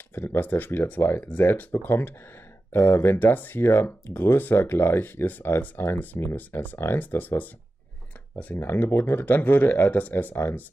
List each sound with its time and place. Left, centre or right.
0.1 s speech: left
8.5 s speech: left